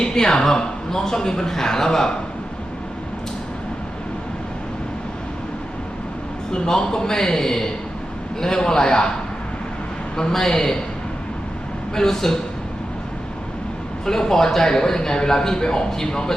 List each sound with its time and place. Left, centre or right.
0.0 s a man's voice: centre
6.5 s a man's voice: centre
10.2 s a man's voice: centre
11.9 s a man's voice: centre
14.0 s a man's voice: centre